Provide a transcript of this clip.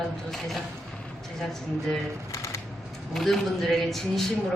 또 제작진들 모든 분들에게 진심으로.